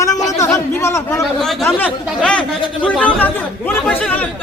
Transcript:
मला बोलत असाल, मी मला थांबले. ए, तू इथे येऊन जाते. कोणी पैसे घाले?